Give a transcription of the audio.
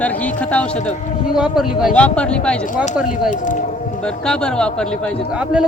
तर ही खत औषधं ही वापरली पाहिजे. वापरली पाहिजे. वापरली पाहिजे. बरं, का बरं वापरली पाहिजे? आपल्याला.